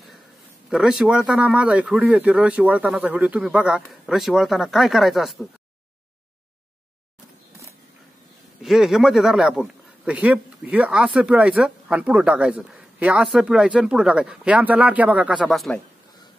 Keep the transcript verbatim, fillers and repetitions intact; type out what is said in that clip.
तर रशी वळताना माझा एक व्हिडिओ येतो, रशी वळतानाचा व्हिडिओ तुम्ही बघा, रशी वळताना काय करायचं असतं. हे हे मध्ये धरलंय आपण, तर हे हे असं पिळायचं आणि पुढे टाकायचं, हे असं पिळायचं आणि पुढे टाकायचं. हे आमचा लाडक्या बघा कसा बसलाय.